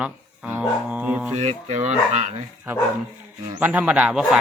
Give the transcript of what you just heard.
อ๋อ ผู้สิเฮ็ดแต่วันพระนี่ ครับผม วันธรรมดาบ่ฝัน